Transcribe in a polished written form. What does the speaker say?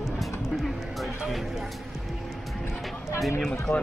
Premium.